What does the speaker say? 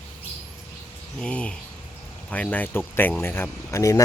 นี่ ภายในตกแต่งนะครับ อันนี้